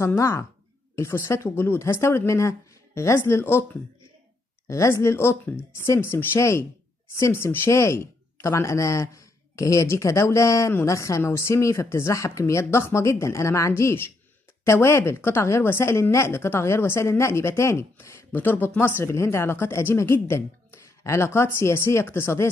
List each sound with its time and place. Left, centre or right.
0.0 s speech: left
4.6 s speech: left